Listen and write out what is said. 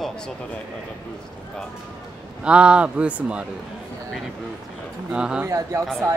外でなんかブースとか。ああ、ブースもある。 Mini booth. Oh yeah, the outside.